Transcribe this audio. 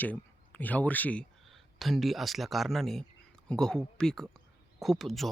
ह्यावर्षी थंडी असल्याकारणाने गहू पीक खूप.